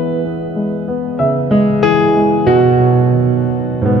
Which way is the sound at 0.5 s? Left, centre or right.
Left.